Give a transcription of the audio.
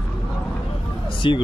8.